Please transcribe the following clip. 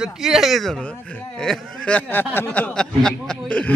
কি লাগিছে?